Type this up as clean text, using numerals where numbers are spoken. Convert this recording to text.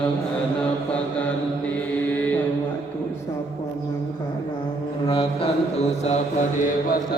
Anappakanti. Bhavatu sabbamaṅgalaṃ. Rakkhantu sabbadevatā.